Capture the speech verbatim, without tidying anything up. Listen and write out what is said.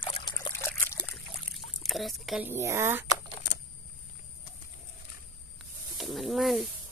Keras sekali ya teman-teman.